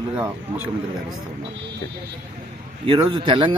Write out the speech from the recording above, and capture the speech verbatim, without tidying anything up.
ముఖ్యమంత్రి గారు ఇస్తూ ఉన్నారు. ఈరోజు తెలంగాణ.